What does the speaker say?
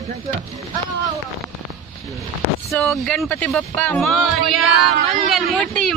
So Ganpati Bappa Morya, Mangal Murti.